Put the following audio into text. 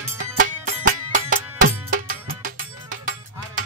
(no speech)